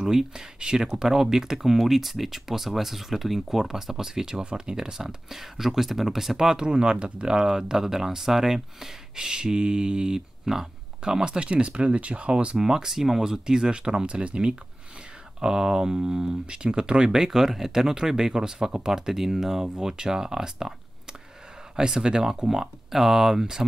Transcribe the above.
Lui și recupera obiecte când muriți, deci poți să vă iasă sufletul din corp, asta poate să fie ceva foarte interesant. Jocul este pentru PS4, nu are dată de lansare și na, cam asta știm despre el, deci Haos Maxim, am văzut teaser și tot n-am înțeles nimic. Știm că Troy Baker, eternul Troy Baker, o să facă parte din vocea asta. Hai să vedem acum. S-a